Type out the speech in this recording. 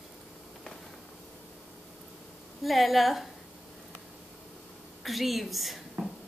Laila grieves.